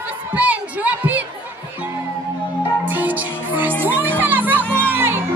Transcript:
Spend, drop it. DJ What we tell a bro boy?